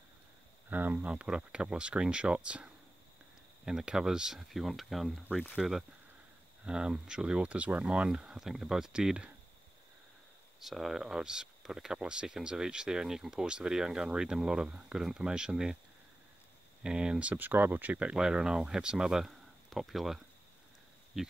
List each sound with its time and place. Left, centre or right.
0.7 s speech: right; by 9.3 s centre
10.6 s speech: centre
16.8 s speech: centre
18.1 s speech: centre